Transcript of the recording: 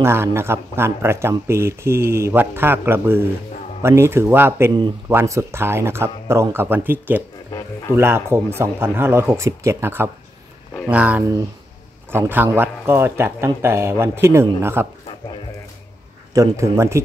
งานนะครับงานประจำปีที่วัดท่ากระบือ วันนี้ถือว่าเป็นวันสุดท้ายนะครับ ตรงกับวันที่ 7 ตุลาคม 2567 นะครับ งาน ของทางวัดก็จัดตั้งแต่วันที่ 1 นะครับ จนถึงวันที่